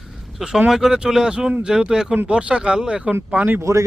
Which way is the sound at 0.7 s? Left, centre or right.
Centre.